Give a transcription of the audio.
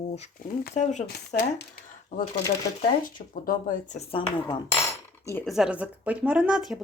Ну, це вже все. Викладати те, що подобається саме вам. І зараз закипить маринад, я буду.